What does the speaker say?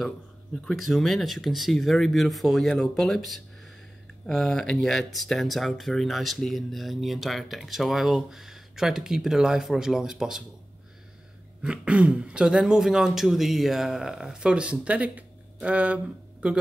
So a quick zoom in, as you can see, very beautiful yellow polyps, and yeah, it stands out very nicely in the entire tank. So I will try to keep it alive for as long as possible. So then moving on to the photosynthetic